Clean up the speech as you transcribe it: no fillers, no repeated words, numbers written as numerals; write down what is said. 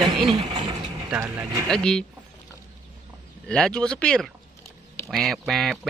Yang ini kita lanjut lagi. Laju supir.